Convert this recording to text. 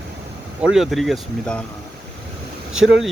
올려드리겠습니다. 7월.